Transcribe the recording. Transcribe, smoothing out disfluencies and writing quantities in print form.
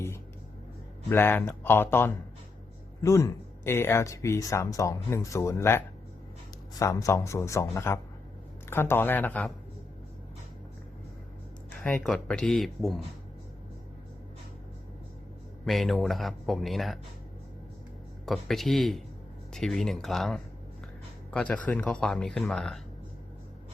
แบรนด์ออตอน รุ่น ALTV 3210 และ 3202 นะครับ ขั้นตอนแรกนะครับ ให้กดไปที่ปุ่ม เมนูนะครับ ปุ่มนี้นะ กดไปที่ทีวีหนึ่งครั้ง ก็จะขึ้นข้อความนี้ขึ้นมา